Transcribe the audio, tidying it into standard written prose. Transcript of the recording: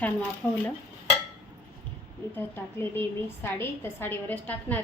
छान वाफवलं. इथं टाकलेली मी साडी, तर साडीवरच टाकणार.